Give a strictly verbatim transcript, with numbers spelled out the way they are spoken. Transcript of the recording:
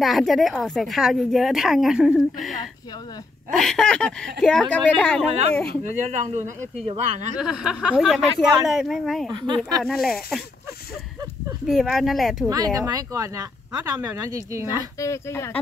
ดาจะได้ออกใส่ข้าวเยอะๆถ้างั้น ไม่อยากเคี้ยวเลย เคี้ยวก็ไม่ได้น้องเอ เดี๋ยวเดี๋ยวลองดูนะ FC จะว่านะ โอ้ยอย่าไปเคี้ยวเลยไม่ไม่บีบเอานั่นแหละ บีบเอานั่นแหละถูกแล้ว ไม่แต่ไม้ก่อนนะเขาทำแบบนั้นจริงๆนะ เต้ก็อยาก